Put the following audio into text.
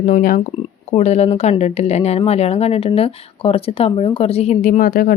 ഞാൻ കൂടുതലൊന്നും കണ്ടിട്ടില്ല. ഞാൻ മലയാളം കണ്ടിട്ടുണ്ട്, കുറച്ച് തമിഴും കുറച്ച് ഹിന്ദിയും മാത്രമേ.